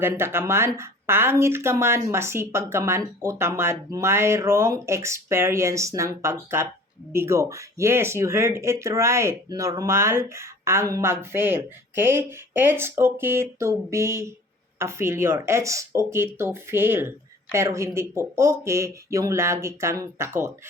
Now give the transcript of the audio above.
Maganda ka man, pangit ka man, masipag ka man, o tamad, mayroong experience ng pagkabigo. Yes, you heard it right. Normal ang mag-fail. Okay? It's okay to be a failure. It's okay to fail. Pero hindi po okay yung lagi kang takot.